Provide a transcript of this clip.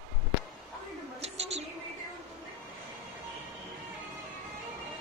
ఆయన మనసు మీ మీదే ఉంటుంది.